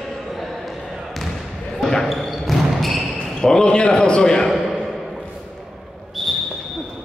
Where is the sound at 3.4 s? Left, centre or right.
Left.